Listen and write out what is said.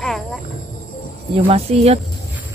Elek. Ya masih ya.